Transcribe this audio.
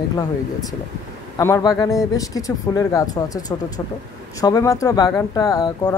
মেঘলা হয়ে গিয়েছিল। আমার বাগানে বেশ কিছু ফুলের গাছও আছে ছোট ছোট। সবেমাত্র বাগানটা করা।